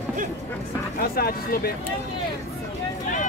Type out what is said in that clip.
Outside just a little bit.